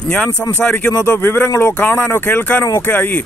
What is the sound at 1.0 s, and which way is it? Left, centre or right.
Speech, left.